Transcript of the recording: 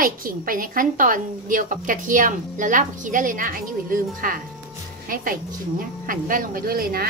ส่ขิงไปในขั้นตอนเดียวกับกระเทียมแล้วรากผักชีได้เลยนะ อันนี้อุ๋ยลืมค่ะ ให้ใส่ขิงหั่นแว่นลงไปด้วยเลยนะ